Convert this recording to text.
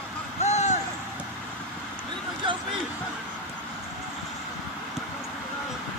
Hey!